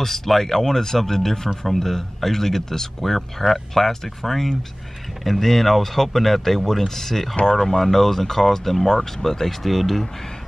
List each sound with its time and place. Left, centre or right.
0.0 s speech: centre
7.4 s speech: left; by 10.0 s centre